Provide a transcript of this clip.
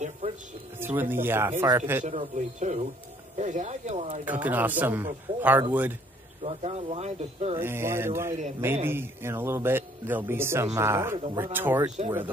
I threw in the fire pit, cooking off some hardwood, and maybe in a little bit there'll be some retort where the